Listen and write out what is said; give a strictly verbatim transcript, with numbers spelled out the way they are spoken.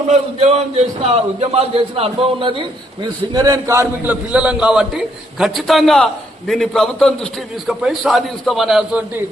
ఉద్యమం చేసిన ఉద్యమాలు చేసిన అనుభవం ఉన్నది. మేము సింగరేణి కార్మికుల పిల్లలం కాబట్టి ఖచ్చితంగా దీన్ని ప్రభుత్వం దృష్టికి తీసుకుపోయి సాధిస్తామనేటువంటి.